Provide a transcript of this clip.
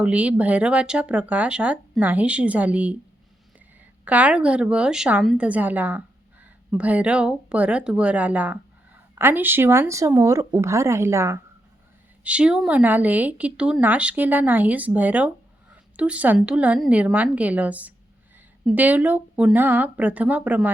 सावली भैरवाच्या प्रकाशात नाहीशी झाली. काळगर्भ शांत झाला. भैरव परत वर आला आणि शिवांसमोर उभा राहिला. शिव म्हणाले की तू नाश केला नाहीस भैरव, तू संतुलन निर्माण केलंस. देवलोक पुन्हा प्रथमाप्रमाणे.